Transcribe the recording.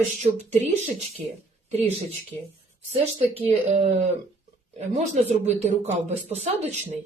Щоб трішечки, трішечки, все ж таки можна зробити рукав безпосадочний.